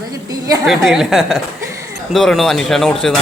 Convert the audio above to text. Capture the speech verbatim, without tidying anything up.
കിട്ടിയില്ല. എന്ത് പറയണു അനീഷേനെ കുറിച്ച്?